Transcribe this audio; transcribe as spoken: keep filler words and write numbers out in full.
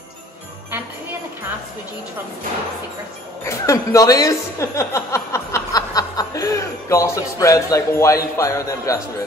Um, who in the cast would you trust to keep a secret? Nutties! Gossip spreads like wildfire in them dressing rooms.